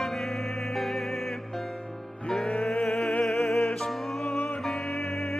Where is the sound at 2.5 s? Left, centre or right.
Centre.